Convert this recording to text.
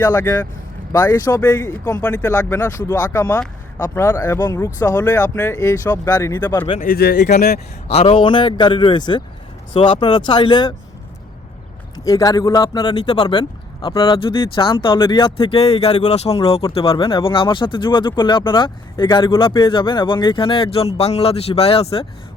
লাগে বা এসব এই কোম্পানিতে লাগবে না, শুধু আকামা আপনার এবং রুকসা হলে আপনি এই সব গাড়ি নিতে পারবেন। এই যে এখানে আরও অনেক গাড়ি রয়েছে, সো আপনারা চাইলে এই গাড়িগুলো আপনারা নিতে পারবেন। আপনারা যদি চান তাহলে রিয়াদ থেকে এই গাড়িগুলো সংগ্রহ করতে পারবেন এবং আমার সাথে যোগাযোগ করলে আপনারা এই গাড়িগুলো পেয়ে যাবেন। এবং এখানে একজন বাংলাদেশি ভাই আছে,